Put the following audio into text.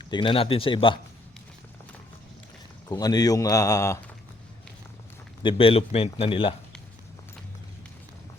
Tingnan natin sa iba kung ano yung development na nila.